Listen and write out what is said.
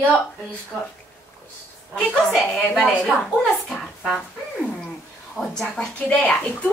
Io riesco. Che cos'è, Valerio? Una scarpa. Una scarpa. Ho già qualche idea. E tu?